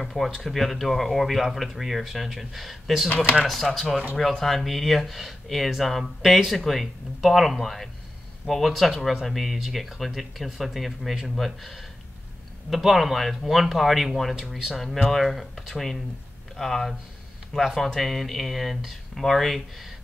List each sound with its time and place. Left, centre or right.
0.0 s speech: centre
3.1 s speech: left
3.4 s speech: centre
17.9 s speech: centre